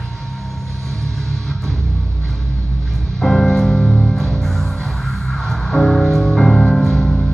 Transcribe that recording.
(no speech)